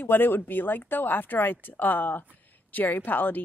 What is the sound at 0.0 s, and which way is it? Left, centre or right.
A woman's voice, left.